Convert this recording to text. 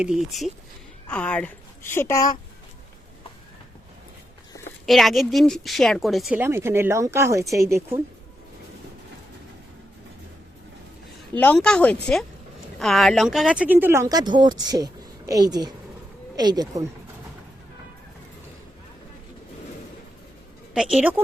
দিয়েছি। আর সেটা এর আগের দিন শেয়ার করেছিলাম। এখানে লঙ্কা হয়েছে, এই দেখুন লঙ্কা হয়েছে। আর লঙ্কা গাছে কিন্তু লঙ্কা ধরছে, এই যে, এই দেখুন। তা এরকম।